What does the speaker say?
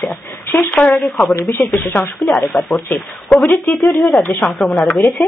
শেষ করার আগে খবরের বিশেষ বিশেষ অংশগুলি আরেকবার পড়ছি। কোভিডের তৃতীয় ঢেউয়ে রাজ্যে সংক্রমণ আরও বেড়েছে।